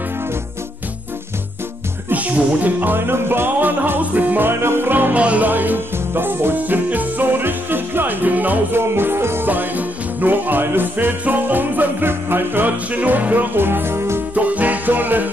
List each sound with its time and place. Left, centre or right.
2.0 s music: right
14.3 s music: right